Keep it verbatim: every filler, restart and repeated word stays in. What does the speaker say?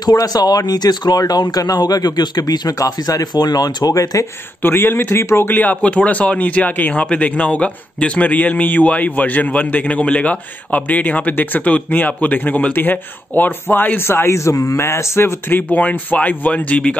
थोड़ा सा और नीचे स्क्रॉल डाउन करना होगा क्योंकि उसके बीच में काफी सारे फोन लॉन्च हो गए थे। तो Realme three Pro के लिए आपको थोड़ा सा और नीचे आके यहाँ पे देखना होगा, जिसमें Realme U I version one देखने को मिलेगा। अपडेट यहाँ पे देख सकते हो, उतनी आपको देखने को मिलती है। और file size massive three point five one G B का।